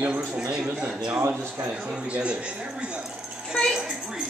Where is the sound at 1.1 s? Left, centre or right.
Right.